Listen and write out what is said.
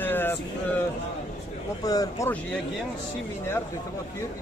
Le projet-agi, séminaire de clôture.